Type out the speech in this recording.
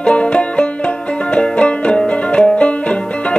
(no speech)